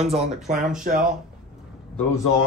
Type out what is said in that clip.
Ones on the clamshell, those